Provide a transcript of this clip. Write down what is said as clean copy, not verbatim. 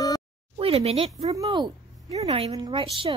Wait a minute, remote. You're not even the right show.